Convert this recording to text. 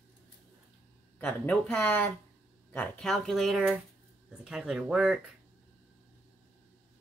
Got a notepad, got a calculator. Does the calculator work?